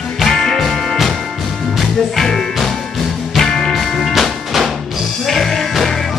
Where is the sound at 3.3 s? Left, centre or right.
Centre.